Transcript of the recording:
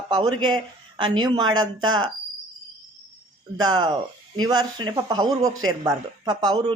ಅವ್ರಿಗೆ ನೀವು ಮಾಡೋಂಥ ನಿವಾರಣೆ ಪಾಪ ಅವ್ರಿಗೆ ಹೋಗಿ ಸೇರಬಾರ್ದು. ಪಾಪ ಅವರು.